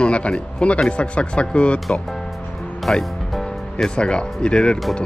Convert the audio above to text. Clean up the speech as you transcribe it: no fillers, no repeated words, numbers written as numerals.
の中に、この中にサクサクサクっと、はい、餌が入れれること。